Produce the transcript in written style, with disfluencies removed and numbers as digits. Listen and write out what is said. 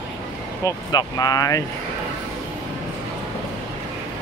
พวกดอกไม้